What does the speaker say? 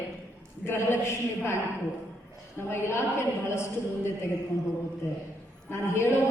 Gruhalakshmi bank ನಮ್ಮ ಇಲಾಖೆಯನ್ನು ಬಹಳಷ್ಟು ಮುಂದೆ ತೆಗೆದುಕೊಂಡು ಹೋಗುತ್ತೆ. ನಾನು ಹೇಳೋ.